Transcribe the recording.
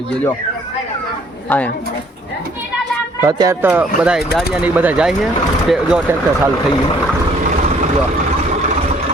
ગયો જો અહીંયા. તો અત્યારે તો બધા દાડિયાની બધા જાય છે. જો ટ્રેક્ટર ચાલુ થઈ ગયું જો.